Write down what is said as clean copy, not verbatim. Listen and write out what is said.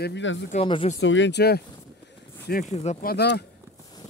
Nie widać, tylko kamerzysty ujęcie. Śnieg się zapada.